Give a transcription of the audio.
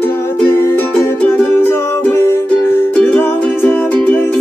Or thin, if I lose or win, you'll always have a place.